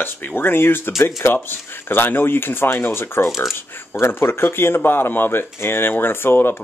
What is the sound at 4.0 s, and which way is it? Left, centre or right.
Speech, left.